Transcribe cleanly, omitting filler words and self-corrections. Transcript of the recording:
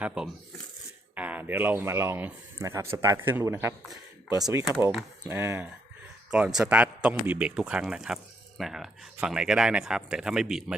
ครับผม เดี๋ยวเรามาลองนะครับสตาร์ทเครื่องดูนะครับ เปิดสวิตช์ครับผม ก่อนสตาร์ทต้องบีบเบรกทุกครั้งนะครับนะฝั่งไหนก็ได้นะครับ แต่ถ้าไม่บีบมัน